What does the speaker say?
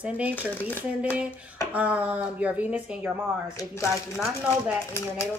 Ascendant, your descendant, your Venus, and your Mars. If you guys do not know that in your natal